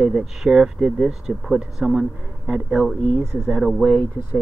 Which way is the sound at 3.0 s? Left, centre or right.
Right.